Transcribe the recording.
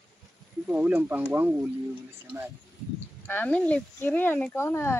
Hivyo ule mpango wangu ulisemaje? Ah, mimi nilifikiria nikaona.